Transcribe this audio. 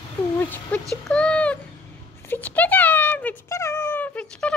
Fıçkı. Fıçkıra, fıçkıra, fıçkıra.